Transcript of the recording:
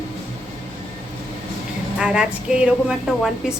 আর আজকে এরকম একটা ওয়ান পিস।